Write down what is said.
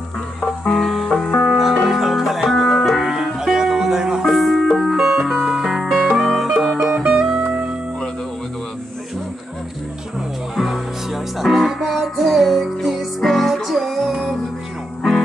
なんかわからへんけど、ありがとうございます。おめでとうございます。昨日試合したんです。 Take this much of 昨日。